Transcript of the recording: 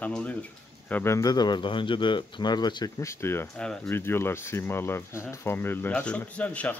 Oluyor. Ya bende de var. Daha önce de Pınar da çekmişti ya. Evet. Videolar, simalar, Tufan şeyler. Ya çok güzel bir şey.